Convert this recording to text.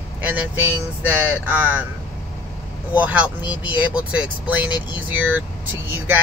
and the things that will help me be able to explain it easier to you guys.